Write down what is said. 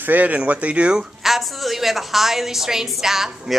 Fit and what they do? Absolutely. We have a highly trained staff.